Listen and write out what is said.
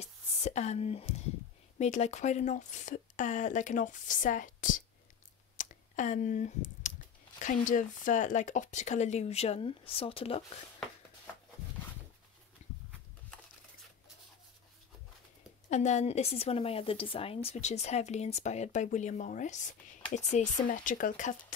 It's made like quite an offset, kind of like optical illusion sort of look. And then this is one of my other designs, which is heavily inspired by William Morris. It's a symmetrical cut.